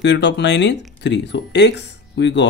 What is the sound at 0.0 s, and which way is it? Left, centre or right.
Speech, left.